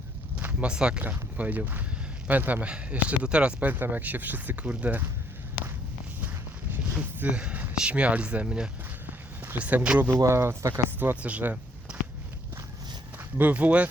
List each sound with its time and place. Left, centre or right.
0.3 s speech: centre
1.0 s speech: right
6.9 s speech: centre
10.2 s speech: right
11.0 s speech: centre
13.4 s speech: centre